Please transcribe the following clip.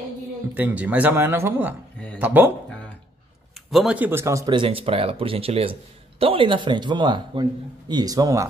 Entendi, mas amanhã nós vamos lá. É, tá bom? Tá. Vamos aqui buscar uns presentes pra ela, por gentileza. Estão ali na frente, vamos lá. Isso, vamos lá.